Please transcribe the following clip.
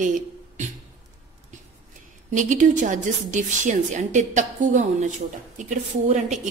Negative charges deficiency అంటే తక్కువగా ఉన్న చోట, ఇక్కడ 4 అంటే.